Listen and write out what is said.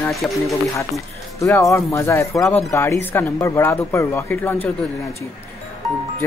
चाहिए अपने को भी हाथ में, तो क्या और मज़ा है। थोड़ा बहुत गाड़ी इसका नंबर बढ़ा दो, पर रॉकेट लॉन्चर तो देना चाहिए।